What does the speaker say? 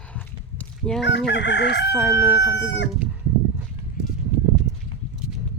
Yan, yung Bugoy's Farm, mga kadugo.